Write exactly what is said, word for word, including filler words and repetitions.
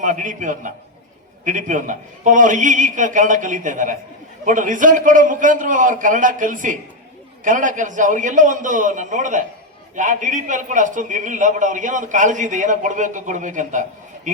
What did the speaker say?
D D P ಅವ್ರನ್ನ D D P ಅವ್ರನ್ನ ಪಾಪ ಅವ್ರು ಈ ಈ ಕ- ಕನ್ನಡ ಕಲಿತಾ ಇದ್ದಾರೆ. ಬಟ್ ರಿಸಲ್ಟ್ ಕೊಡೋ ಮುಖಾಂತರ ಅವ್ರು ಕನ್ನಡ ಕಲಿಸಿ ಕನ್ನಡ ಕಲಿಸಿ ಅವ್ರಿಗೆಲ್ಲ ಒಂದು ನಾನು ನೋಡಿದೆ, ಯಾವ D D P ಅಲ್ಲಿ ಕೂಡ ಅಷ್ಟೊಂದು ಇರ್ಲಿಲ್ಲ. ಬಟ್ ಅವ್ರಿಗೇನೋ ಒಂದು ಕಾಳಜಿ ಇದೆ, ಏನೋ ಕೊಡ್ಬೇಕು ಕೊಡ್ಬೇಕಂತ.